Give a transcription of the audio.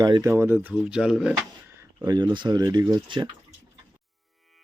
গাড়িতে আমাদের ধূপ জ্বালবে, ওই জন্য সব রেডি করছে।